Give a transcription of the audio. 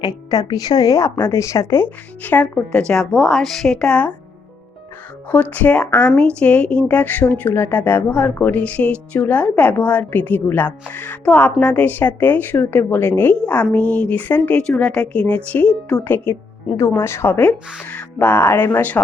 একটা বিষয়ে আপনাদের সাথে শেয়ার করতে যাব, আর সেটা হচ্ছে আমি যে ইন্ডাকশন চুলাটা ব্যবহার করি সেই চুলার ব্যবহার বিধিগুলা। তো আপনাদের সাথে শুরুতে বলে নেই, আমি রিসেন্ট এই চুলাটা কিনেছি 2 থেকে 2 মাস হবে বা 2.5 মাস।